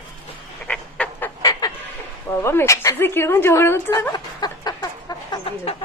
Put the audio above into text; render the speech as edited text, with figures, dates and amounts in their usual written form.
বাবা মেয়েটার সাথে কিরকম ঝগড়া করছে দেখো।